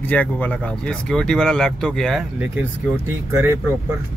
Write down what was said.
Zag वाला काम। ये सिक्योरिटी वाला लग तो गया है, लेकिन सिक्योरिटी करे प्रॉपर।